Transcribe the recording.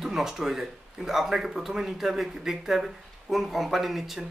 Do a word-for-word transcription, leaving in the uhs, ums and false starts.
নষ্ট হয়ে যায়। কিন্তু আপনাকে প্রথমে নিতে হবে, দেখতে হবে কোন কোম্পানি নিচ্ছেন।